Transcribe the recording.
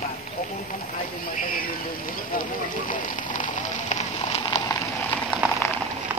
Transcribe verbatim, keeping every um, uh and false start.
បងប្អូនខំថៃទៅមកទៅមានមួយមួយ។